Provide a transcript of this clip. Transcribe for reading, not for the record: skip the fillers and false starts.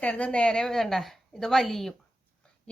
ഇത് നേരെ വേണ്ട, ഇത് വലിയും.